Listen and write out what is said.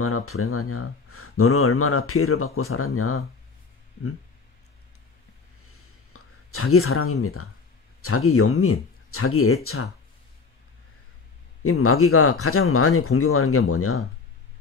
얼마나 불행하냐? 너는 얼마나 피해를 받고 살았냐? 응? 자기 사랑입니다. 자기 연민, 자기 애착. 이 마귀가 가장 많이 공격하는 게 뭐냐?